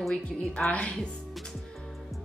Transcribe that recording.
Week you eat eyes.